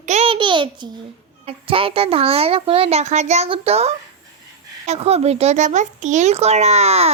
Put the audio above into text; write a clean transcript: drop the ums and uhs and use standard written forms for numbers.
দিয়েছি। আচ্ছা, এটা ঢাকনাটা খুলে দেখা যাক তো। দেখো, ভিতরটা আবার স্টিল করা।